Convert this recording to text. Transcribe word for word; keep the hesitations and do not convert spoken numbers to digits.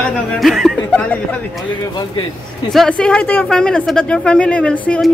So say hi to your family so that your family will see on.